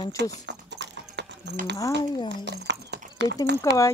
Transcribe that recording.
Ranchos. Ay, ay. Ahí tengo un caballo.